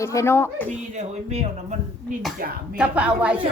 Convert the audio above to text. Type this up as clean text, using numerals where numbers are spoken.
แท้เนาะ มีแต่หอยแมวนะ มันนินจาแมว ถ้าเอาไว้